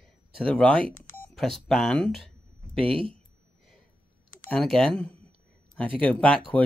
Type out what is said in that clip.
To the right, press band, B, and again. Now if you go backwards,